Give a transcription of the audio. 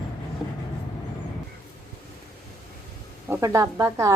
ఒక డబ్బా.